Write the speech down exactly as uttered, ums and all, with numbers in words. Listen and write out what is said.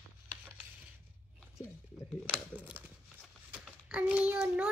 अनि यो।